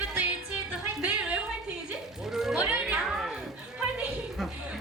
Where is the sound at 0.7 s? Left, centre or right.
Centre.